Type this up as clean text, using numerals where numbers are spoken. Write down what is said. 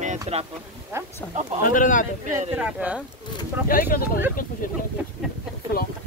Trappen. Andere. Ja. Ja, ik kan het wel. Ik kan het.